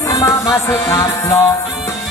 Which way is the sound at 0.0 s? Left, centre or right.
Left.